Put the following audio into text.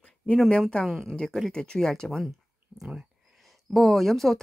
민어 매운탕 이제 끓일 때 주의할 점은 뭐 염소.